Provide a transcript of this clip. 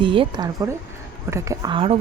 দিয়ে তারপরে ওটাকে আরও।